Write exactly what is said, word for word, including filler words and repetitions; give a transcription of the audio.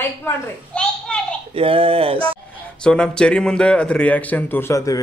Like ಮಾಡ್ರಿ. S, so ನಮ್ಮ cherry ಮುಂದೆ ಅದ್ರ ರಿಯಾಕ್ಷನ್ ತೋರ್ಸಾತೇವೆ.